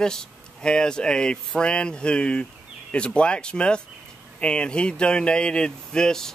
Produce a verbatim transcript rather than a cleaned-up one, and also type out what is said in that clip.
Has a friend who is a blacksmith, and he donated this.